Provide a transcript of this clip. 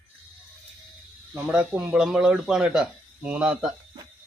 നമ്മുടെ കുമ്പളം വിളവെടുപ്പാണ് കേട്ടോ, മൂന്നാമത്തെ.